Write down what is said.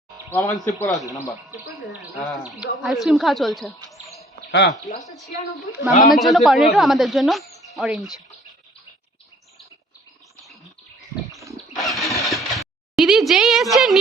আমার কাছে সেভ করা আছে নাম্বার। হ্যাঁ। আইসক্রিম খাওয়া চলছে। হ্যাঁ। মামামের জন্য কর্নেটো, আমাদের জন্য অরেঞ্জ। দিদি যেই এসছে।